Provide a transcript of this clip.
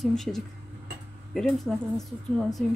Yumuşacık. Görüyor musunuz arkadaşlar? Nasıl nasıl.